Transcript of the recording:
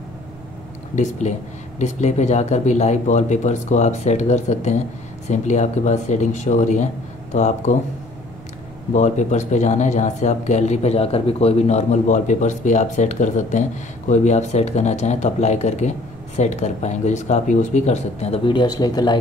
Display पे जाकर भी लाइव वॉलपेपर्स को आप सेट कर सकते हैं। सिंपली आपके पास सेटिंग शो हो रही है तो आपको वॉलपेपर्स पे जाना है, जहाँ से आप गैलरी पे जाकर भी कोई भी नॉर्मल वॉलपेपर्स भी आप सेट कर सकते हैं। कोई भी आप सेट करना चाहें तो अप्लाई करके सेट कर पाएंगे, जिसका आप यूज़ भी कर सकते हैं। तो वीडियो अच्छी लगी तो लाइक।